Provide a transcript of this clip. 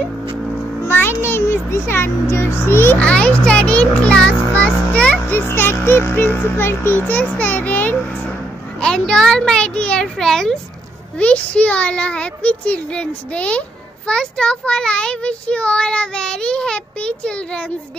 My name is Dishani Joshi. I study in class first. Respected principal, teachers, parents, and all my dear friends, wish you all a happy Children's Day. First of all, I wish you all a very happy Children's Day.